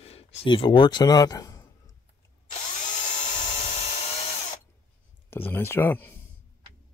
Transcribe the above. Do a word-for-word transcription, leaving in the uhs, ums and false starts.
See if it works or not. Does a nice job.